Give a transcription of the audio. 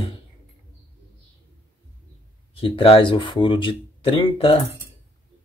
Que traz o furo de 30.